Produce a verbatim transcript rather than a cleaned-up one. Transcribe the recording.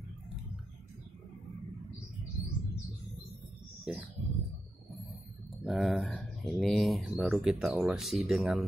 Oke. Nah, ini baru kita olesi dengan